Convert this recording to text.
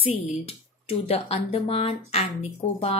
Sealed to the Andaman and Nicobar.